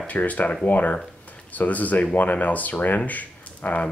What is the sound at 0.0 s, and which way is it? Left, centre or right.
Speech, left.